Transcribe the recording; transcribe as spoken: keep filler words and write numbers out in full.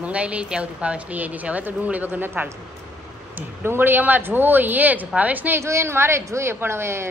મંગાવી લઈ ત્યાં સુધી ભાવેશ લઈ આવી છે. હવે તો ડુંગળી વગર નથી હાલતું. ડુંગળી અમારે જોઈએ જ, ભાવેશ નહીં જોઈએ ને મારે જ જોઈએ, પણ હવે.